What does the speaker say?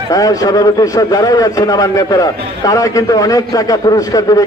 সভাপতি সহ যারাই আছেন আমার নেতারা, তারা কিন্তু অনেক টাকা পুরস্কার দেবে।